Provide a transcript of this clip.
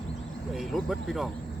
ไอ้หลุดเบิดพี่น้อง